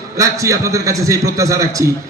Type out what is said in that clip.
রাখছি, আপনাদের কাছে সেই প্রত্যাশা রাখছি।